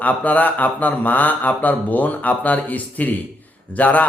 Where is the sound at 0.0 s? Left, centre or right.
Left.